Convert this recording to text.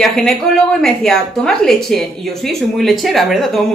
Al ginecólogo y me decía, ¿tomas leche? Y yo sí, soy muy lechera, ¿verdad? Tomo